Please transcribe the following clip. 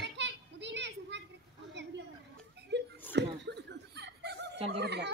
चल जगह।